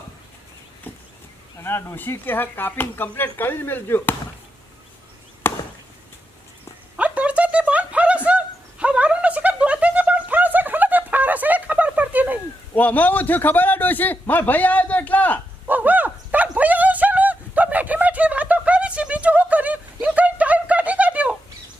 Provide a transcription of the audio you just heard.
અને આ ડોશી કે હા, કાપીને કમ્પ્લીટ કરીને મેલજો. આ તરચતી બાન ફારે છે, હવારો શિખર દોતે ને બાન ફારે છે, ઘણે ફારે છે, એ ખબર પડતી નહીં. ઓમાં હું થયું ખબર હે ડોશી? માર ભાઈ આવ્યો તો એટલા. ઓહો, તાર ભાઈ આવ્યો છે ને તો બેઠી બેઠી વાતો કરી છે, બીજું શું કર્યું? એ કઈ ટાઈમ કાઢી કાઢ્યો.